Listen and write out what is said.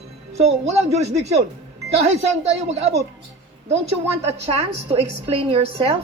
So, walang jurisdiction. Kahit saan tayo mag-abot. Don't you want a chance to explain yourself?